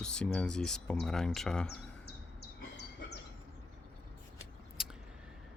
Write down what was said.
Sinensis, pomarańcza.